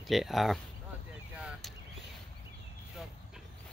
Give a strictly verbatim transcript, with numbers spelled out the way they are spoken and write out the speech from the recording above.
Chị à.